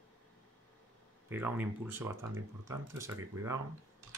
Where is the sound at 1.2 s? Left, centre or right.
Centre.